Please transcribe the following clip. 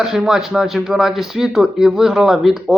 Перший матч на чемпіонаті світу і виграла від.